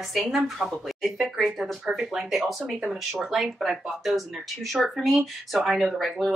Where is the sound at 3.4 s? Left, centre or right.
Centre.